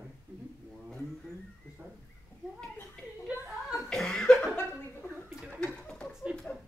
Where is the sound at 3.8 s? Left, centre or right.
Centre.